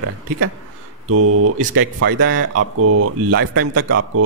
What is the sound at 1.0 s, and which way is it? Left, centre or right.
Speech, right.